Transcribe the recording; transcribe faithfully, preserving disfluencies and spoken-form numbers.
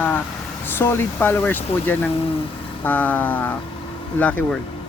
Solid followers po dyan ng ah, Lucky World.